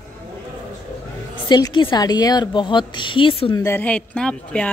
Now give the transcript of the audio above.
Silk की साड़ी है और बहुत ही सुंदर है, इतना प्यारा।